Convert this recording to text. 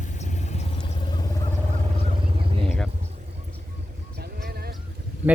นี่ครับ